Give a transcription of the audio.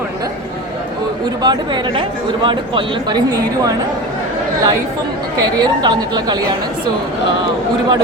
ഉണ്ട്. ഒരുപാട് പേരുടെ ഒരുപാട് കൊല്ലം നീരുമാണ്, ലൈഫും കരിയറും കളഞ്ഞിട്ടുള്ള കളിയാണ്. സോ ഒരുപാട്.